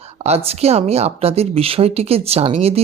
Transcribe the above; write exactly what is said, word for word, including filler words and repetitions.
আজকে আমি আপনাদের বিষয়টিকে জানিয়ে দিলাম।